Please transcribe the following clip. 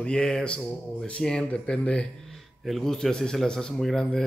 10 o de 100, depende el gusto, y así se las hace muy grande.